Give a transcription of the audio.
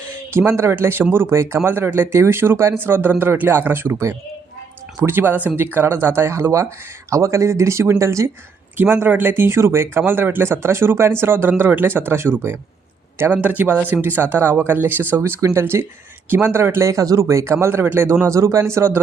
किमान दर भेटले 100 रुपये, कमाल दर भेटले 2300 रुपये आणि सर्वात दर भेटले 1100 रुपये. पुढची बाजार समिती कराड जात आहे हलवा. आवक आलेली 150 क्विंटलची. किमान दर भेटले 300 रुपये, कमाल दर भेटले 1700 रुपये आणि सर्वात दर भेटले 1700 रुपये. त्यानंतरची बाजार समिती सातारा. आवक आलेली 126 क्विंटलची. किमान दर भेटले 1000 रुपये, कमाल दर भेटले 2000 रुपये आणि सर्वात.